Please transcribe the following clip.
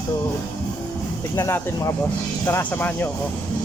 So, tignan natin mga boss. Tara, samahan nyo ako.